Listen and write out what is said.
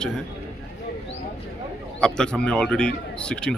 हैं। अब तक हमने ऑलरेडी 16।